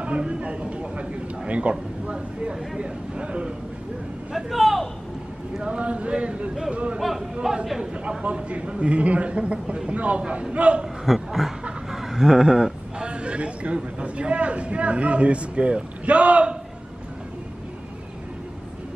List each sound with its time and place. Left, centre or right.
0.0 s speech: right
4.3 s a man's voice: centre
5.6 s speech: right
7.0 s a man's voice: centre
7.8 s speech: right
11.1 s a sound: centre
13.1 s speech: right